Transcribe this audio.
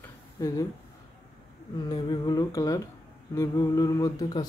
এই যে navy blue colour, navy ব্লুর মধ্যে কাজ।